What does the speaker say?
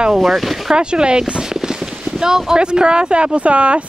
That will work. Cross your legs. No, crisscross applesauce.